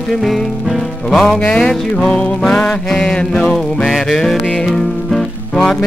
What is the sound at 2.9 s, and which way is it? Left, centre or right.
Mantra, centre.